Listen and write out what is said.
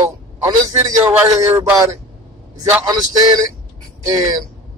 On this video right here, everybody, if y'all understand it and